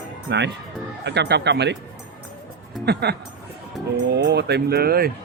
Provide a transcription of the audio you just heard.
ไหนเอากลับกลับกลับมาดิ โอ้เต็มเลย